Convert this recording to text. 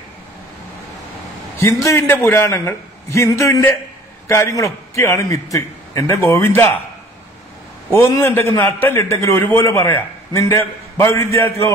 ഹിന്ദുവിന്റെ പുരാണങ്ങൾ, ഹിന്ദുവിന്റെ കാര്യങ്ങളൊക്കെയാണ് മിത്ത്. എന്റെ ഗോവിന്ദ, ഒന്നുണ്ടെങ്കിൽ നട്ടലിട്ടെങ്കിലും ഒരുപോലെ പറയാം. നിന്റെ ഭൗതിക.